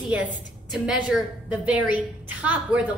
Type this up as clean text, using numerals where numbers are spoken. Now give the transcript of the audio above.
Easiest to measure the very top where the